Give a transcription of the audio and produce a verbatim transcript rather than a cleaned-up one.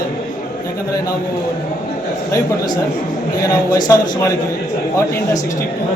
ಯಾಕಂದರೆ ನಾವು ಲೈವ್ ಕೊಟ್ಟರೆ ಸರ್, ಈಗ ನಾವು ವಯಸ್ಸಾದರೂ ಸುಮಾರು ಇದ್ದೀವಿ, ಫಾರ್ಟಿಯಿಂದ ಸಿಕ್ಸ್ಟಿ ಟು.